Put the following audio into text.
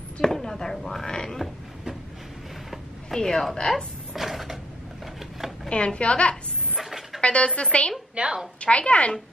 Do another one. Feel this. And feel this. Are those the same? No. Try again.